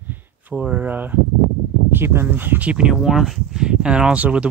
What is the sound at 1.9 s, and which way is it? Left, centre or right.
Speech, right.